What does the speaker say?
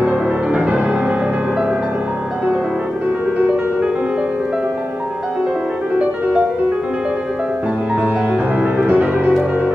(no speech)